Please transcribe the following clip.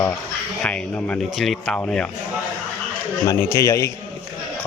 Hais no mas nws thiaj li tau na yom. Mas nws thiaj yog ib qho.